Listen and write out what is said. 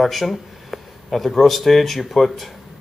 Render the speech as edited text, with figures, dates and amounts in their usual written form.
At the growth stage, you put